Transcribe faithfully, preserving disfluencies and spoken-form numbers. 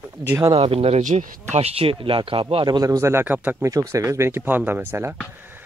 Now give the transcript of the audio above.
Cihan abinin aracı Taşçı lakabı. Arabalarımıza lakap takmayı çok seviyoruz. Benimki Panda mesela.